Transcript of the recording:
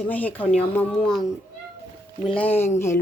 มาเฮ็ดข้าวเหนียวมะม่วง มื้อแลงให้